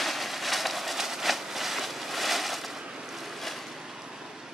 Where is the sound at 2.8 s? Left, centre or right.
Centre.